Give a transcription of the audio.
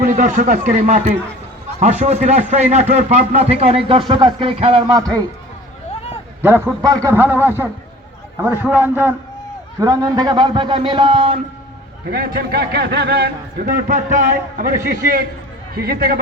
দর্শক আজকের এই মাঠে, পার্শ্ববর্তী রাজশাহী, নাটোর, পাবনা থেকে অনেক দর্শক আজকের এই খেলার মাঠে, যারা ফুটবলকে ভালোবাসেন। আবার সুরঞ্জন, সুরঞ্জন থেকে বল পেয়ে যায় মিলন, এখানে কাকে দেবেন প্রত্যয়। আবার শিশির, শিশির থেকে।